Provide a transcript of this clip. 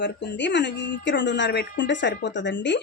వరకు ఉంది. మనకి 2.5 పెట్టుకుంటే సరిపోతుందండి.